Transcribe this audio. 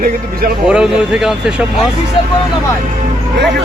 ভৈরব নদী থেকে আনছে সব মাছ। বিশাল বড় না ভাই।